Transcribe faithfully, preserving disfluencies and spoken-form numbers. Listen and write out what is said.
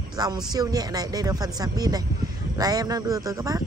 Dòng siêu nhẹ này, đây là phần sạc pin này, là em đang đưa tới các bác.